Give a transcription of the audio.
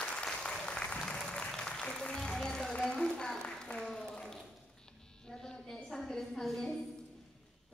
曲目ありがとうございました。改めてシャッフルさんです。